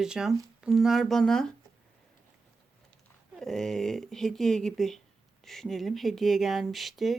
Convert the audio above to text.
Bunlar bana hediye gibi düşünelim. Hediye gelmişti.